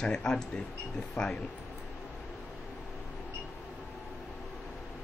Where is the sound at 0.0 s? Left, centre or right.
Centre.